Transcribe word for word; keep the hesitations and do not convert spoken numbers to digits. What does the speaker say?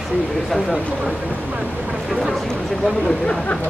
Sí, exacto. No sé cuándo, porque.